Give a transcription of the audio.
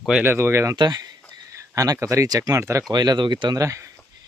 ಕೊಯ್ಲದು ಹೋಗ್ಯದಂತ ಅನ್ನಕತ್ತಾರ. ಈಗ ಚೆಕ್ ಮಾಡ್ತಾರೆ. ಕೊಯ್ಲದು ಹೋಗಿತ್ತಂದ್ರೆ.